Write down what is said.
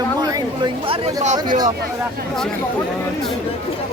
Mind blowing. আরে বাপ রে বাপ। জ্যান্ত মাছ।